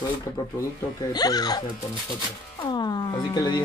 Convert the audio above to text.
Producto por producto que puede hacer por nosotros. Así que le dije.